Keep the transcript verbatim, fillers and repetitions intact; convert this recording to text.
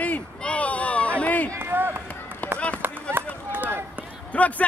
Amin. Prachtig jongens, heel goed gedaan. Druk.